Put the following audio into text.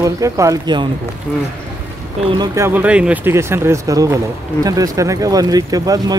बोल के कॉल किया उनको। तो उन्होंने क्या बोल रहे, इन्वेस्टिगेशन रेज करो बोले। रेज करने के 1 वीक के बाद मैं।